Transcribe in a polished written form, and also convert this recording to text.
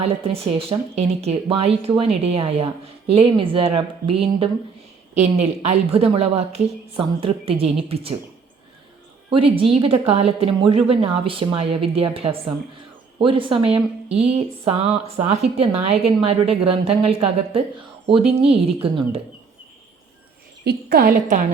കാലത്തിന് ശേഷം എനിക്ക് വായിക്കുവാനിടയായ ലെ മിസറബ് വീണ്ടും എന്നിൽ അത്ഭുതമുളവാക്കി സംതൃപ്തി ജനിപ്പിച്ചു. ഒരു ജീവിതകാലത്തിന് മുഴുവൻ ആവശ്യമായ വിദ്യാഭ്യാസം ഒരു സമയം ഈ സാഹിത്യ നായകന്മാരുടെ ഗ്രന്ഥങ്ങൾക്കകത്ത് ഒതുങ്ങിയിരിക്കുന്നുണ്ട്. ഇക്കാലത്താണ്.